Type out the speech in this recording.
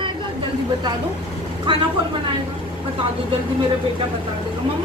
जल्दी बता दो, खाना कौन बनाएगा बता दो जल्दी, मेरा बेटा बता देगा। मम्मा।